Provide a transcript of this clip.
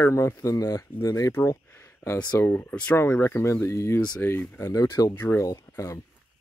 Month than April. So I strongly recommend that you use a no-till drill.